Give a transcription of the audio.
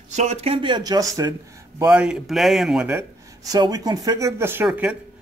So it can be adjusted by playing with it. So we configured the circuit.